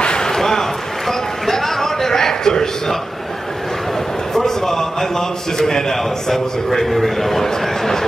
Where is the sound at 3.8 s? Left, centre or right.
Centre.